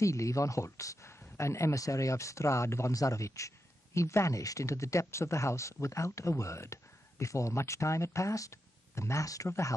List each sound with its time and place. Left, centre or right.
0.0 s speech: left